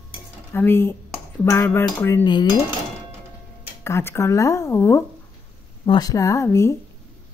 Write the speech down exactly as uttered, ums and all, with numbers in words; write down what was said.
আমি বারবার করে নেড়ে কাঁচকলা ও মশলা আমি।